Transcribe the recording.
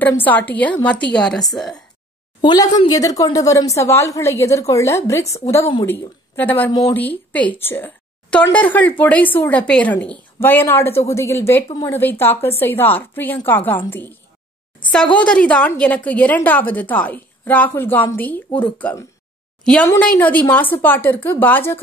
குற்றம் சாட்டிய மத்திய அரசு. உலகம் எதிர்கொண்டு வரும் சவால்களை எதிர்கொள்ள பிரிக்ஸ் உதவ முடியும், பிரதமர் மோடி பேச்சு. தொண்டர்கள் புடைசூழ பேரணி. வயநாடு தொகுதியில் வேட்புமனுவை தாக்கல் செய்தார் பிரியங்கா காந்தி. சகோதரிதான் எனக்கு இரண்டாவது தாய், ராகுல் காந்தி உருக்கம். யமுனை நதி மாசுபாட்டிற்கு பாஜக.